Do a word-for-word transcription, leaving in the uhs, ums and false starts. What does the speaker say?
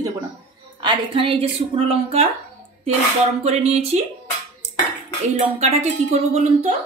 দেবো না। আর এখানে এই যে শুকনো লঙ্কা তেল গরম করে নিয়েছি। এই লঙ্কাটাকে কি করবো বলুন তো?